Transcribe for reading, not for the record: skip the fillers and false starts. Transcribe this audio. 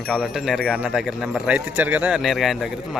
కావాలంటే నేరుగా అన్న దగ్గర నెంబర్ రైతు ఇచ్చారు కదా, నేరుగా ఆయన దగ్గర.